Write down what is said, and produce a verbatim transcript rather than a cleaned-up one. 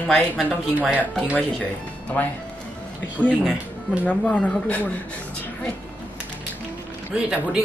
ไว้มันต้องทิ้งไว้อะทิ้งไว้เฉย ทำไม ๆพุดดิ้งไง มันน้ำว่าวนะครับทุกคน ใช่ เฮ้ยแต่พุดดิ้ง